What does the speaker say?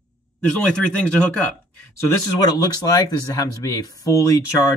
There's only three things to hook up. So this is what it looks like. This happens to be a fully charged.